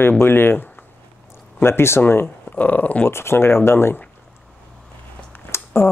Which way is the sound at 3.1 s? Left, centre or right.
Left.